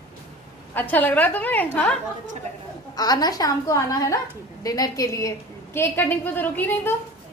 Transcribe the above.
अच्छा लग रहा है तुम्हें? हाँ, बहुत अच्छा लग रहा है। आना शाम को आना है ना डिनर के लिए। केक कटिंग पे तो रुकी नहीं तो।